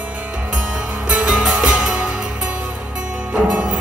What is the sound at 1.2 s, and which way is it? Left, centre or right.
Music, centre.